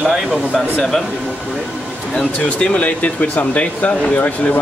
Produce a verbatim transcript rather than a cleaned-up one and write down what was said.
Live over band seven. And to stimulate it with some data, we are actually